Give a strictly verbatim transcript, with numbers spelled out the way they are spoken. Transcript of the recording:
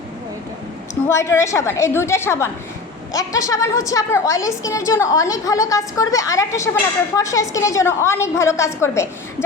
White অরা সাবান। এই দুইটা সাবান, একটা সাবান হচ্ছে আপনার অয়েলি স্কিনের জন্য অনেক ভালো কাজ করবে, আর একটা সাবান আপনার ফর্সা স্কিনের জন্য অনেক ভালো কাজ করবে।